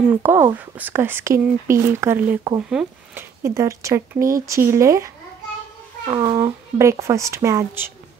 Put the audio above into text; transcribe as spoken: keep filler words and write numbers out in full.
उनको उसका स्किन पील कर ले को हूँ। इधर चटनी चीले ब्रेकफास्ट में आज।